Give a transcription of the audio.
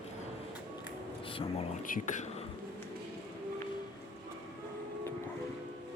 Samolocik.